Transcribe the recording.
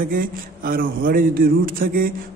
থাকে আর হরে যদি রুট থাকে।